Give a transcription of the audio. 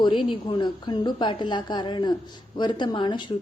कोरे निघून खंडू पाटला कारण वर्तमान.